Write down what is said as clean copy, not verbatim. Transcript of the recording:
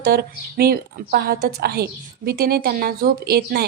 तर मी पाहतच आहे. भीतीने त्यांना झोप येत नाही.